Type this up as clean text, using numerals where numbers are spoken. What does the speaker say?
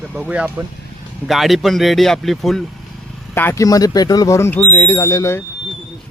तर बघूया आपण. गाडी पण रेडी आपली, फुल टाकीमध्ये पेट्रोल भरून फुल रेडी झालेलो आहे.